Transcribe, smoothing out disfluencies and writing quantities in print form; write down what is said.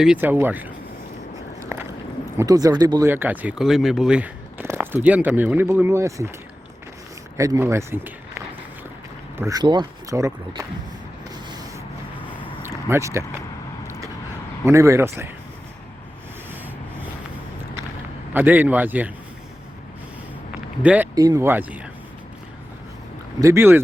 Дивіться уважно. Отут завжди були акації. Коли ми були студентами, вони були малесенькі. Геть малесенькі. Пройшло 40 років. Бачите? Вони виросли. А де інвазія? Де інвазія? Дебіли.